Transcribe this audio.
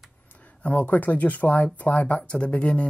And we'll quickly just fly back to the beginning.